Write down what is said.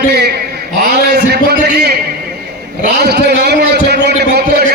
ఆలయ సిబ్బందికి, రాష్ట్ర నలుమూల వచ్చినటువంటి భక్తులకి.